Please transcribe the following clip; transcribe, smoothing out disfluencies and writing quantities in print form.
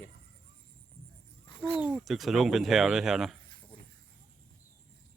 โอ้ ตึกสะดุ้งเป็นแถวเลยแถวนะ